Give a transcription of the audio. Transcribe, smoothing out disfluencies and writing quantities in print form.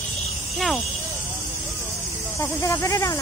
নাও, 5 টাকা পেরে দাও না।